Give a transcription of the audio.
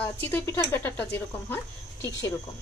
চিতই পিঠার ব্যাটারটা যেরকম হয় ঠিক সেরকম।